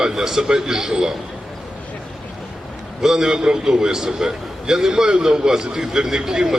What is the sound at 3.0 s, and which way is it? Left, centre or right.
A man's voice, centre.